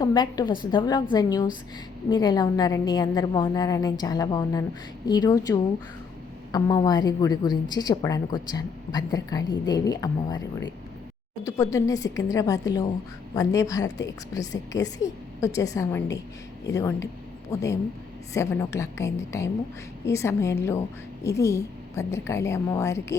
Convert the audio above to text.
Welcome back to Vasudha vlogs and news. మీరు ఎలా ఉన్నారండి? అందరు బాగున్నారా? నేను చాలా బాగున్నాను. ఈరోజు అమ్మవారి గుడి గురించి చెప్పడానికి వచ్చాను. భద్రకాళీదేవి అమ్మవారి గుడి. పొద్దున్నే సికింద్రాబాద్లో వందే భారత్ ఎక్స్ప్రెస్ ఎక్కేసి వచ్చేసామండి. ఇదిగోండి, ఉదయం 7 o'clock అయింది టైము. ఈ సమయంలో ఇది భద్రకాళి అమ్మవారికి.